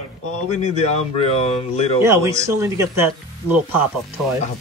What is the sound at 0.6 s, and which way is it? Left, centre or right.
Speech, left.